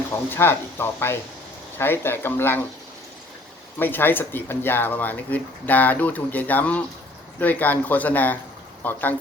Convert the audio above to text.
ของชาติอีกต่อไป ใช้แต่กำลัง ไม่ใช้สติปัญญาประมาณนี้คือด่าดูถูกเหยียดหยามด้วยการโฆษณาออกทาง